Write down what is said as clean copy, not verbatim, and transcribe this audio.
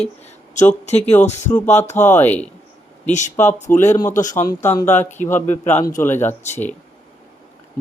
চোখ থেকে অশ্রুপাত হয়, নিষ্পাপ ফুলের মতো সন্তানরা কিভাবে প্রাণ চলে যাচ্ছে।